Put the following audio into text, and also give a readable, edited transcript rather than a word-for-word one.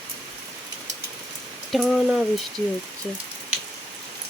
টানা বৃষ্টি হচ্ছে।